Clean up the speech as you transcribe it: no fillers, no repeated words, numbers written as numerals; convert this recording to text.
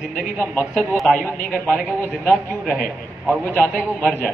जिंदगी का मकसद वो तअय्युन नहीं कर पा रहे कि वो जिंदा क्यों रहे, और वो चाहते हैं कि वो मर जाए।